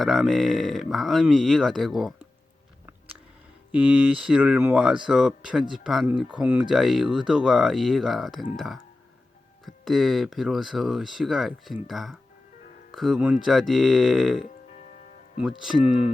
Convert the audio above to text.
사람의 마음이 이해가 되고 이 시를 모아서 편집한 공자의 의도가 이해가 된다. 그때 비로소 시가 읽힌다. 그 문자 뒤에 묻힌